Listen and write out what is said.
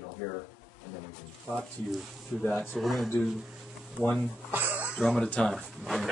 Here, and then we can talk to you through that. So we're going to do one drum at a time. Okay?